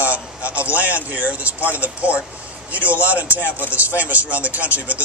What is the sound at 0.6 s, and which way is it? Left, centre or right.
A man's voice, right.